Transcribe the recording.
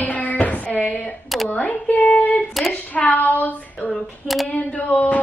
A blanket, dish towels, a little candle.